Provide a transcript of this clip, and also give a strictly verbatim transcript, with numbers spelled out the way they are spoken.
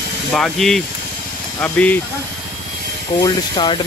बाकी अभी cold start.